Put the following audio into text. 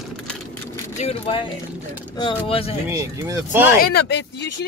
Dude, what? Oh, it wasn't. Give me the phone. It's not in the. She.